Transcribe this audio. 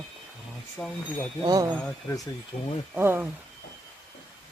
아, 사운드 가든. 어. 아, 그래서 이 종을. 어.